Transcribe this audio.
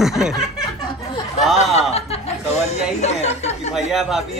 हाँ, सवाल यही है क्योंकि भैया भाभी।